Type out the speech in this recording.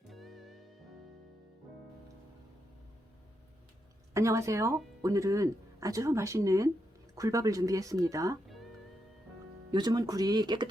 안녕하세요. 오늘은 아주 맛있는 굴밥을 준비했습니다. 요즘은 굴이 깨끗.